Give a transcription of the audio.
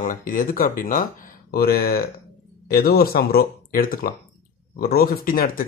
இது எதுக்கு அப்படின்னா, ஒரு ஏதோ ஒரு சம் ரோ எடுத்துக்கலாம், ரோ 15 தான்.